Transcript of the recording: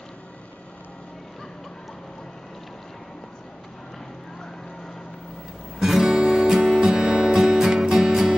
(no speech)